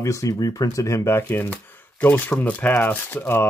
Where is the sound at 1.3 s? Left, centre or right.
Left.